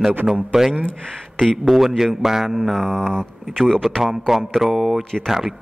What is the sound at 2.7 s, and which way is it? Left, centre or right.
Speech, centre.